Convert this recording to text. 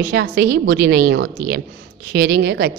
हमेशा से ही बुरी नहीं होती है। शेयरिंग एक अच्छी।